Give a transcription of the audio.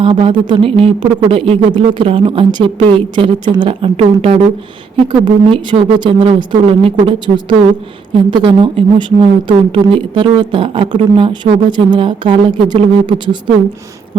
ఆ బాధతోనే నేను ఇప్పుడు కూడా ఈ గదిలోకి రాను అని చెప్పి శరత్చంద్ర అంటూ ఉంటాడు. ఇక భూమి శోభచంద్ర వస్తువులన్నీ కూడా చూస్తూ ఎంతగానో ఎమోషనల్ అవుతూ ఉంటుంది. తర్వాత అక్కడున్న శోభాచంద్ర కాళ్ళ గెజ్జల వైపు చూస్తూ,